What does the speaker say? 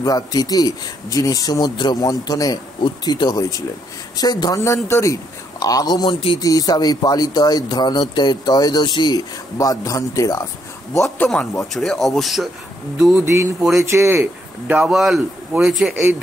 তিথি, যিনি সমুদ্র মন্থনে উত্থিত হয়েছিলেন, সেই ধন্বন্তরীর আগমন তিথি হিসাবেই পালিত হয় ধনত্রয়োদশী বা ধনতেরাস। বর্তমান বছরে অবশ্য দুদিন পড়েছে, ডাবল পড়েছে এই।